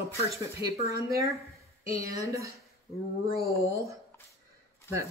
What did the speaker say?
Parchment paper on there and roll that.